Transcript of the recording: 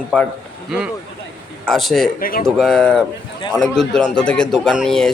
পাট আসে, দোকান অনেক দূর দূরান্ত থেকে দোকান নিয়ে।